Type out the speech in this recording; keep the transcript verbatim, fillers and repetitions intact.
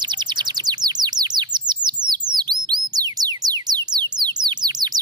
(no speech)